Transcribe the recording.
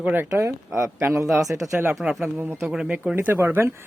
করে একটা প্যানেল দেওয়া আছে, এটা চাইলে আপনারা আপনাদের মতো করে মেক করে নিতে পারবেন।